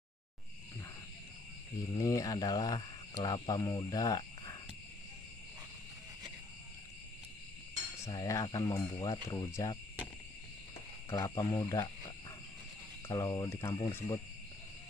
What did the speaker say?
Nah, ini adalah kelapa muda. Saya akan membuat rujak kelapa muda. Kalau di kampung disebut.